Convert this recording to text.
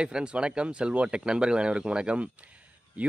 Hi friends, வணக்கம். Selva tech நண்பர்கள் அனைவருக்கும் வணக்கம்.